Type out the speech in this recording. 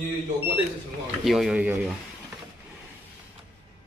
你有过类似情况？有。